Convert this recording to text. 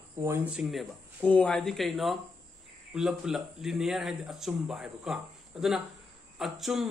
ꯄꯣꯏꯟꯠꯁꯤꯡꯅꯦꯕ꯫ ꯀꯣ ꯍꯥꯏꯗꯤ ꯀꯩꯅꯣ? ꯄꯨꯂꯞ ꯄꯨꯂꯞ, ꯂꯤꯅꯤꯌꯔ ꯍꯥꯏꯗꯤ ꯑꯆꯨꯝꯕ ꯍꯥꯏꯕꯀꯣ꯫ ꯑꯗꯨꯅ ꯑꯆꯨꯝ।